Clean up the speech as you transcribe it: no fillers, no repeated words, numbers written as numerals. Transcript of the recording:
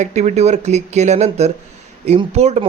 ॲक्टिव्हिटीवर click केल्यानंतर import.